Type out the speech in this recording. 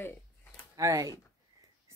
All right.